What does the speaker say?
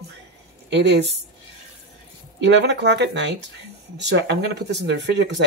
It is 11 o'clock at night. So I'm going to put this in the refrigerator because